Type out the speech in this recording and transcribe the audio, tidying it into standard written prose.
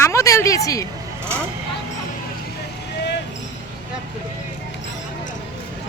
আমিও তেল দিয়েছি।